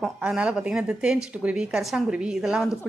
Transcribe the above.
அதனால் பார்த்திங்கன்னா இந்த தேன் சிட்டுக்குருவி, கரிசாங்குருவி இதெல்லாம் வந்து.